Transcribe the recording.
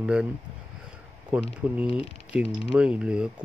นั้น คนผู้นี้จึงไม่เหลือ